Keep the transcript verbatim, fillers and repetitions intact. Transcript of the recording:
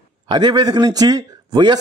అదే వేదిక నుంచి వైఎస్.